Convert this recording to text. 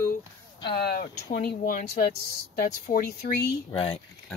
21, so that's 43. Right.